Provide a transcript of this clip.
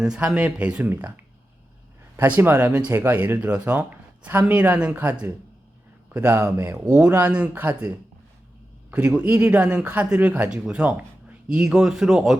3의 배수입니다. 다시 말하면 제가 예를 들어서 3이라는 카드, 그 다음에 5라는 카드, 그리고 1이라는 카드를 가지고서 이것으로